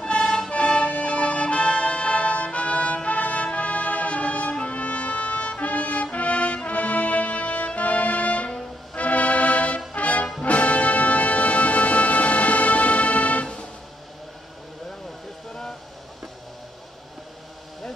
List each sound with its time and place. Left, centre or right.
0.0 s music: left